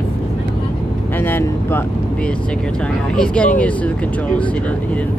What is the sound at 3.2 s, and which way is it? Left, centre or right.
Speech, centre.